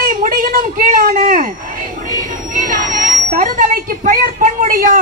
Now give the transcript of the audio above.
முடியினும் கீழான தருதலைக்கு பெயர் பொன்முடியா.